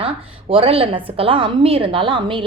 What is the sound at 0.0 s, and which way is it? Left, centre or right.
A woman's voice, right.